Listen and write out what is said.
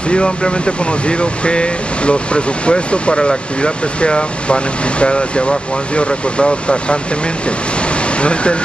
Ha sido ampliamente conocido que los presupuestos para la actividad pesquera van en picada hacia abajo, han sido recortados tajantemente. No.